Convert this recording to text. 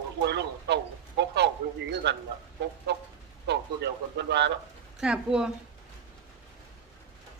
อวยลง 9 6 9 จังซี่คือกันล่ะ 6 กับ 9 ตัวเดียวกันเพิ่นว่าเนาะ ค่ะปู่